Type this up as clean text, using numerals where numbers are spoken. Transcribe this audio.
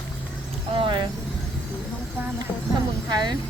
อร่อย สมุนไพร